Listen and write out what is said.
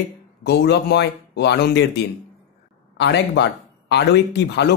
গৌরবময় ও আনন্দের দিন। আর একবার আরও একটি ভালো।